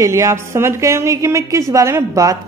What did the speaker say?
लिए आप समझ गए होंगे कि मैं किस बारे में बात।